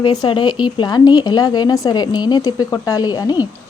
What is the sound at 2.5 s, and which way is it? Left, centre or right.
Speech, left.